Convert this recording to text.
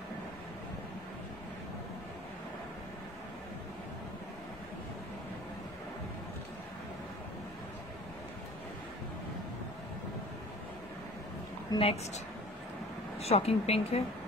Next shocking pink है।